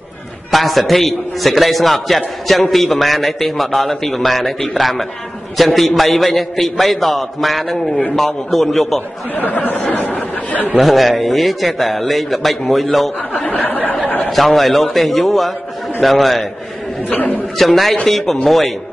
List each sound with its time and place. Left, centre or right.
0.5 s a man's voice: centre
9.4 s chatter: left
10.8 s a man's voice: centre
13.3 s speech: left
14.0 s a sound: left
14.3 s a man's voice: centre
17.1 s a man's voice: left
17.6 s a man's voice: centre